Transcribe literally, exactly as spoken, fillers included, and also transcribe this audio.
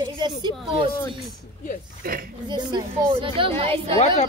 Is a seaport. Yes. Is a seaport. What?